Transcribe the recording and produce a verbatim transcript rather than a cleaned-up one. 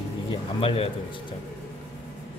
이게 안 말려야 돼요, 진짜.